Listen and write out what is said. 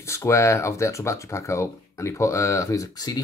square of the actual battery pack out, and he put, I think it's a CD.